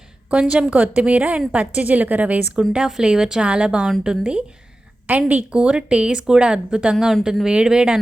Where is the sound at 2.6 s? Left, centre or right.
Centre.